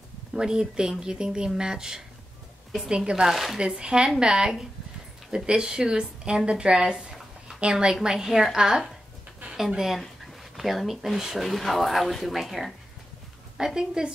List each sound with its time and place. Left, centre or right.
0.3 s a woman's voice: centre
13.6 s speech: centre